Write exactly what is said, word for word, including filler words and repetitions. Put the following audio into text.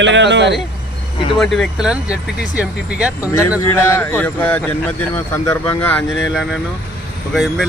Compulsory ఇటువంటి వ్యక్తులను ZPTC, ఎంపీపీగా తొందరగా మేము కూడా చూడాలని ఈ యొక్క జన్మదినం సందర్భంగా ఆంజనేయులను ఒక ఎమ్మెల్యే.